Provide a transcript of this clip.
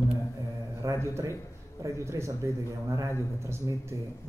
Radio 3. Radio 3 sapete che è una radio che trasmette